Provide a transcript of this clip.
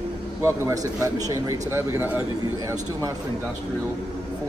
Welcome to Asset Plant Machinery. Today we're going to overview our Steelmaster Industrial.